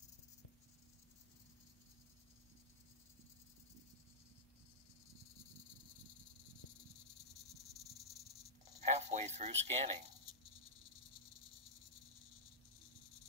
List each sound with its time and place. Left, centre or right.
8.8 s speech: centre